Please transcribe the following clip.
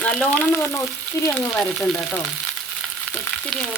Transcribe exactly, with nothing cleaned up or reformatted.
നല്ലോണം എന്ന് പറഞ്ഞാൽ ഒത്തിരി അങ്ങ് വരട്ടണ്ട കേട്ടോ. ഒത്തിരി.